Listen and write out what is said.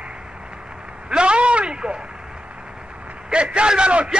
Lo único que salva a los